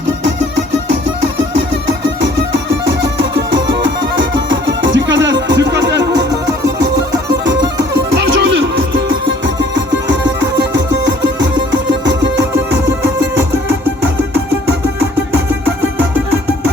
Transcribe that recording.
Dikkat et, dikkat et. Harca.